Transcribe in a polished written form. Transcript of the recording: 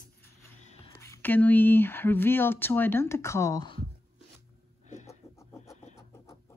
Can we reveal two identical?